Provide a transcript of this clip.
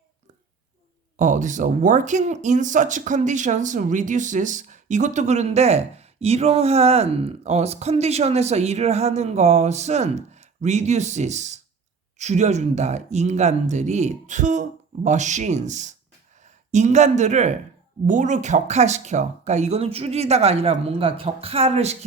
어디 있어? Working in such conditions reduces, 이것도 그런데 이러한 컨디션에서 일을 하는 것은 reduces, 줄여준다. 인간들이 to machines, 인간들을 뭐로 격하시켜. 그러니까 이거는 줄이다가 아니라 뭔가 격하를 시키.